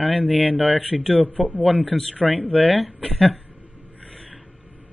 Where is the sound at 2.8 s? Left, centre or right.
Centre.